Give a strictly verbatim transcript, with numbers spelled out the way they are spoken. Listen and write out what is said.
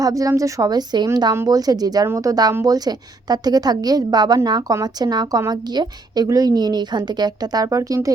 ভাবছিলাম যে সবাই সেম দাম বলছে, যে যার মতো দাম বলছে, তার থেকে থাক গিয়ে বাবা না কমাচ্ছে না কমাক গিয়ে এগুলোই নিয়ে নিই এখান থেকে একটা। তারপর কিন্তু।